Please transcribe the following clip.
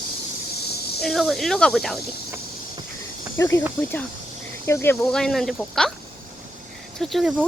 일로 가보자, 어디. 여기 가보자. 여기에 뭐가 있는지 볼까? 저쪽에 뭐.